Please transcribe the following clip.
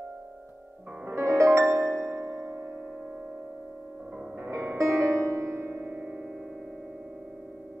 (no speech)